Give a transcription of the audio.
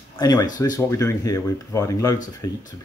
Anyway, so this is what we're doing here. We're providing loads of heat to